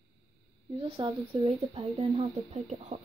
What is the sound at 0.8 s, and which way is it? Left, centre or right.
Speech, right.